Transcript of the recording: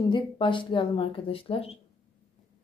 Şimdi başlayalım arkadaşlar.